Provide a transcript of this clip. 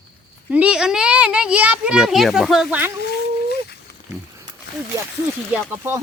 นี่อันนี้เนี่ยเหยียบพี่ เหยียบ เห็ด เหยียบบ่ เผือกหวานอู้ เหยียบคือสิเหยียบกับพ่อ